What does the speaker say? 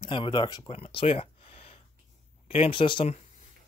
I have a doctor's appointment. So yeah, game system.